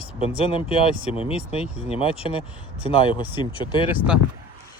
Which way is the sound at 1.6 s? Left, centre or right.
Centre.